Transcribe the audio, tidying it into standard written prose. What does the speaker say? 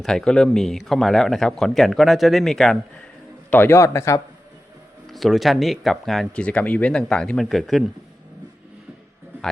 ไทยก็เริ่มมีเข้ามาแล้วนะครับ ขอนแก่นก็น่าจะได้มีการ ต่อยอดนะครับ โซลูชันนี้กับงานกิจกรรมอีเวนต์ต่างๆ ที่มันเกิดขึ้น